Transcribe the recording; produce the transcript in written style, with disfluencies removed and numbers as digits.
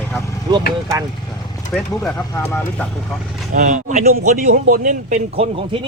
ครับ ร่วมมือกัน เฟซบุ๊กแหละครับพามารู้จักภูเขา ไอ้หนุ่มคนที่อยู่ข้างบนนี่เป็นคนของที่นี่